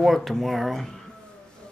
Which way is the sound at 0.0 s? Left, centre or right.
Centre.